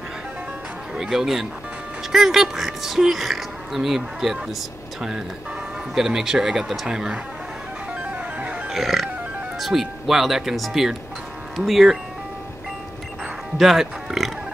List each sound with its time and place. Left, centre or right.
0.9 s speech: centre
5.9 s speech: centre
7.9 s music: right
8.6 s music: centre
9.6 s speech: centre
13.6 s speech: centre